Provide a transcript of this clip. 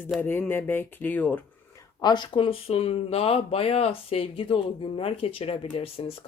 Sizleri ne bekliyor? Aşk konusunda bayağı sevgi dolu günler geçirebilirsiniz.